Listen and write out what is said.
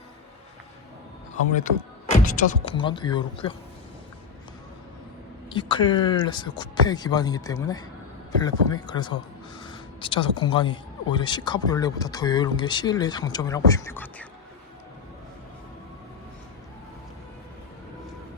아무래도 뒷좌석 공간도 여유롭고요. E클래스 쿠페 기반이기 때문에 플랫폼이, 그래서 뒷좌석 공간이 오히려 C카브리올레보다 더 여유로운 게 CLA의 장점이라고 보시면 될 것 같아요.